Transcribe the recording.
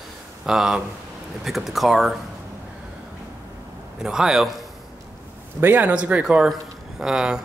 And pick up the car in Ohio. But yeah, no, it's a great car.